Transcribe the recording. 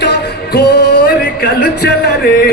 కోరికలు చెలరే.